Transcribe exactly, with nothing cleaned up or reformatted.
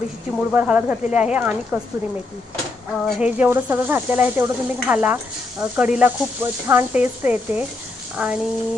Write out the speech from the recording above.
थोडीशी चिमूटभर हळद घातलेली आहे आणि कस्तुरी मेथी. हे जेवढं सगळं घातलेलं आहे तेवढं तुम्ही घाला, कढीला खूप छान टेस्ट येते. आणि.